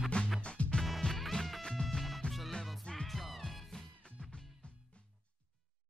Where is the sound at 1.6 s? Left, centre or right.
Left.